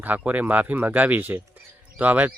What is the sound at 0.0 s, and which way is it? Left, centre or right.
Speech, right.